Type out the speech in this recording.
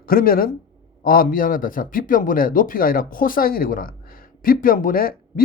그러면은 아, 미안하다. 자, 빗변분의 높이가 아니라 코사인이구나. 빗변분의.